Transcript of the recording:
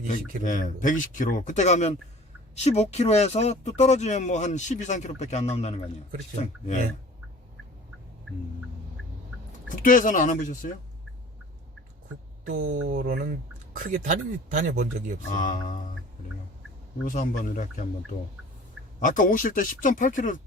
120km. 예, 120km. 그때 가면 15km에서 또 떨어지면 뭐 한 12, 3km밖에 안 나온다는 거 아니에요? 그렇죠. 예. 예. 국도에서는 안 해보셨어요? 국도로는 크게 다녀본 적이 없어요. 아, 그래요. 여기서 한번 이렇게 한번 또 아까 오실 때 10.8km.